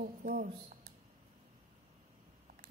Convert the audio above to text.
Close.